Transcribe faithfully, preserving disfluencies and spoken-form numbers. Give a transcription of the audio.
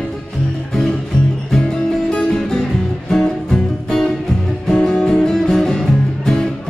(no speech)